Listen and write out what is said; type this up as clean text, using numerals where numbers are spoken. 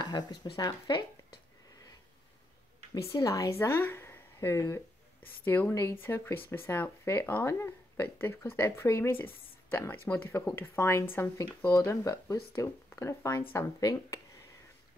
Her Christmas outfit. Miss Eliza, who still needs her Christmas outfit on, but because they're preemies, it's that much more difficult to find something for them, but we're still going to find something.